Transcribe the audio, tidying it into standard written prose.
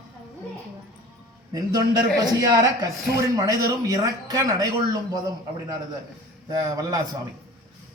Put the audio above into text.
நின்றொண்டர் பசியார கச்சூரின் மனைதரும் இறக்க நடைகொள்ளும் பதம் அப்படின்னாரு வள்ளலார் சுவாமி.